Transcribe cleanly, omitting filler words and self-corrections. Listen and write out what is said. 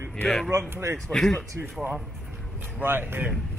Yeah. Little wrong place, but it's not too far. Right here.